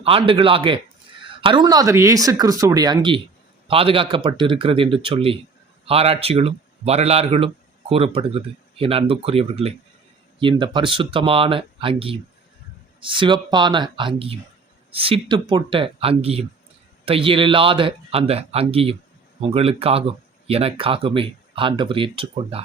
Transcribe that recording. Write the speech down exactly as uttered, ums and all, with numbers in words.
ஆண்டுகளாக அருள்நாதர் இயேசு கிறிஸ்துவுடைய அங்கி பாதுகாக்கப்பட்டு இருக்கிறது என்று சொல்லி ஆராய்ச்சிகளும் வரலாறுகளும் கூறப்படுகிறது. என் அன்புக்குரியவர்களே, இந்த பரிசுத்தமான அங்கியும் சிவப்பான அங்கியும் சிட்டு போட்ட அங்கியும் தையலில்லாத அந்த அங்கியும் உங்களுக்காகவும் எனக்காகவுமே ஆண்டவர் ஏற்றுக்கொண்டார்.